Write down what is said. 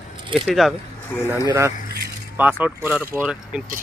এসে যাবে। মিনামিরা pass out করার পর।